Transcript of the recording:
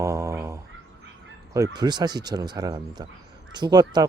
거의 불사시처럼 살아갑니다. 죽었다.